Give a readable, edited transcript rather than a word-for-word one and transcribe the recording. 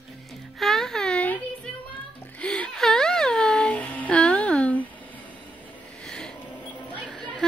Hi. Hi. Oh.